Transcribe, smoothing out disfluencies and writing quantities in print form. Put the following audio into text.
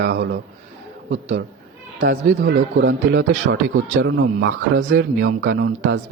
হলো। উত্তর: তাজবিদ হলো কোরআন তিলাওয়াতের সঠিক উচ্চারণ ও মাখরাজের নিয়মকানুন।